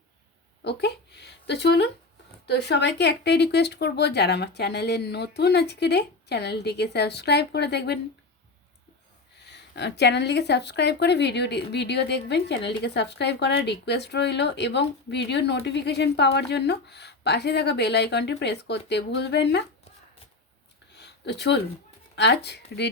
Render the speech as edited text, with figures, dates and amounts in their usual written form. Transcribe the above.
ওকে, তো চলুন, তো সবাইকে একটাই রিকোয়েস্ট করব, যারা আমার চ্যানেলে নতুন আজকে চ্যানেলটিকে সাবস্ক্রাইব করে দেখবেন, চ্যানেলটিকে সাবস্ক্রাইব করে ভিডিও দেখবেন। চ্যানেলটিকে সাবস্ক্রাইব করার রিকোয়েস্ট রইল এবং ভিডিও নোটিফিকেশান পাওয়ার জন্য পাশে থাকা বেল আইকনটি প্রেস করতে ভুলবেন না। তো চলুন আজ।